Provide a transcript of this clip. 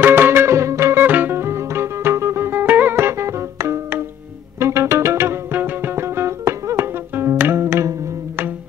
(no speech)